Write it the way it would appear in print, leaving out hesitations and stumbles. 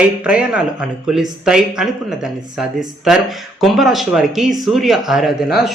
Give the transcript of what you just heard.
ప్రయాణాలు అనుకూలిస్తాయి. అనుకున్న దాన్ని సాధిస్తారు. కుంభరాశి వారికి సూర్య ఆరాధన.